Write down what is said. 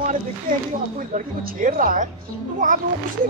हमारे देखते हैं कि कोई लड़की को छेड़ रहा है तो वहाँ पे वो कुछ नहीं।